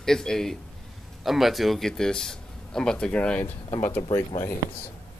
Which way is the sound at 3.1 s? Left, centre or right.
Left.